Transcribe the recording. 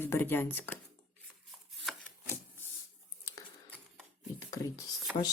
Бердянськ. Відкритість. Бачите?